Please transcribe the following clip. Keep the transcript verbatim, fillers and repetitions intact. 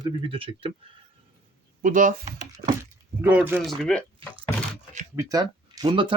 Bir video çektim. Bu da gördüğünüz gibi biten. Bunda.